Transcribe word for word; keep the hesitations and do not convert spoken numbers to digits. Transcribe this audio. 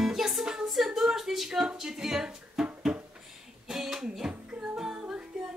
Я смылся дождичком в четверг, и нет кровавых пятен.